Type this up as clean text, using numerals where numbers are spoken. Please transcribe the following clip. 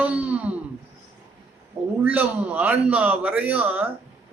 உள்ளம் ஆன்மா வரையும்.